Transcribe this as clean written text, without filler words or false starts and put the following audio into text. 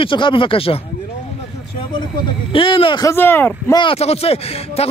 שלך בבקשה. אני לא אומר, שיבוא לפה תגיד. הנה, חזר. מה, אתה רוצה?